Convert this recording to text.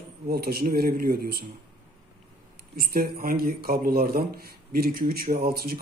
Voltajını verebiliyor diyor sana. Üstte hangi kablolardan 1, 2, 3 ve 6.